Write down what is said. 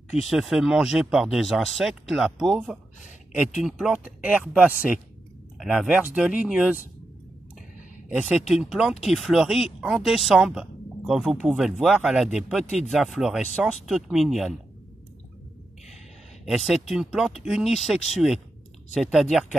Qui se fait manger par des insectes, la pauvre, est une plante herbacée, l'inverse de ligneuse. Et c'est une plante qui fleurit en décembre. Comme vous pouvez le voir, elle a des petites inflorescences toutes mignonnes. Et c'est une plante unisexuée, c'est-à-dire qu'elle